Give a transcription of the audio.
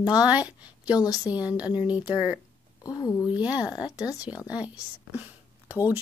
Not feel the sand underneath her. Oh, yeah, that does feel nice. Told